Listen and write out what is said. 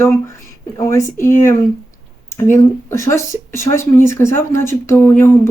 Ось, і він щось мені сказав, начебто у нього.